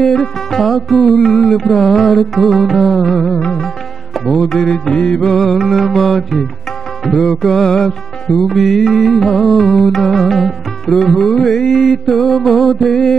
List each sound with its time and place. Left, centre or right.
0.0 s music: centre
3.3 s music: centre
4.3 s music: centre